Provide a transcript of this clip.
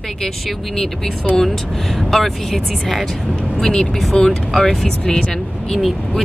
Big issue, we need to be phoned, or if he hits his head, we need to be phoned, or if he's bleeding, we